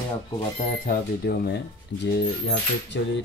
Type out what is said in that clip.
आपको बताया था वीडियो में जे यहाँ पे एक्चुअली।